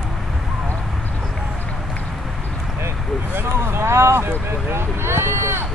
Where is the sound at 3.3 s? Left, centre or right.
Right.